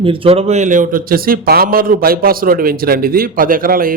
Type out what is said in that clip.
మీరు చూడబోయే లేఅవుట్ వచ్చేసి పామర్రు bypass road venture అండి. ఇది 10 ఎకరాల.